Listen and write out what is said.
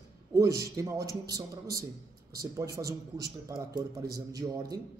Hoje tem uma ótima opção para você. Você pode fazer um curso preparatório para exame de ordem.